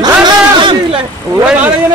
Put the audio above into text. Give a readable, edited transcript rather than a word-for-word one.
वही।